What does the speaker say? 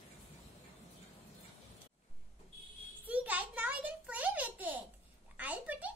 See guys, now I can play with it. I'll put it.